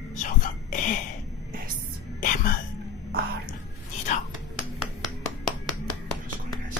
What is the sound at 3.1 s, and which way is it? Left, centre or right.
Music, right.